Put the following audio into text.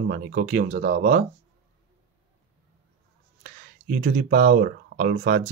भनेको के हुन्छ त अब? E to the power alpha.